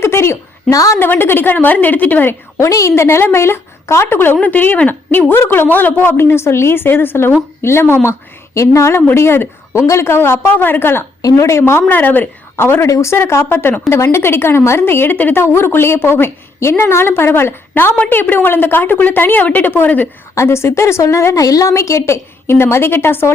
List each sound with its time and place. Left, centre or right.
0.0 s a sound: left
0.7 s a woman's voice: left
0.9 s a woman's voice: left
2.6 s a woman's voice: left
4.0 s a woman's voice: left
11.2 s a woman's voice: left
20.3 s a woman's voice: left
21.4 s a woman's voice: left